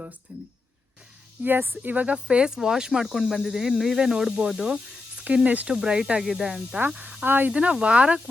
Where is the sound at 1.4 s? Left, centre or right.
Right.